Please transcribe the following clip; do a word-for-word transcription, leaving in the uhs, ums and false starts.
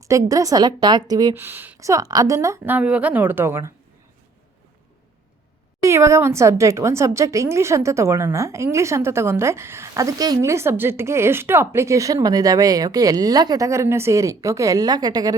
ತೆಗೆದ್ರೆ ಸೆಲೆಕ್ಟ್ ಆಗ್ತೀವಿ. ಸೊ ಅದನ್ನು ನಾವಿವಾಗ ನೋಡ್ತಾ ಹೋಗೋಣ. ಇವಾಗ ಒಂದು ಸಬ್ಜೆಕ್ಟ್ ಒಂದು ಸಬ್ಜೆಕ್ಟ್ ಇಂಗ್ಲೀಷ್ ಅಂತ ತೊಗೊಳ್ಳೋಣ. ಇಂಗ್ಲೀಷ್ ಅಂತ ತೊಗೊಂಡ್ರೆ ಅದಕ್ಕೆ ಇಂಗ್ಲೀಷ್ ಸಬ್ಜೆಕ್ಟ್ಗೆ ಎಷ್ಟು ಅಪ್ಲಿಕೇಶನ್ ಬಂದಿದ್ದಾವೆ, ಓಕೆ, ಎಲ್ಲ ಕೆಟಗರಿನೂ ಸೇರಿ, ಓಕೆ, ಎಲ್ಲ ಕೆಟಗರಿ.